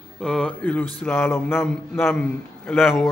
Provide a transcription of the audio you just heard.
Illusztrálom, nem.